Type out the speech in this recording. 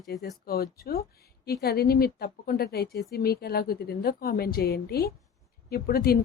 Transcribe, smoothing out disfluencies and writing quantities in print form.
చేసేసుకోవచ్చు. ఈ కర్రీని మీరు తప్పకుండా ట్రై చేసి మీకు ఎలా కుదిరిందో కామెంట్ చేయండి. ఇప్పుడు దీని